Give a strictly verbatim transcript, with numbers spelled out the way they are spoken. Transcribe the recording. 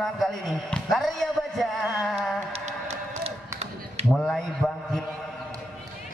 Kali ini Karya Baja mulai bangkit.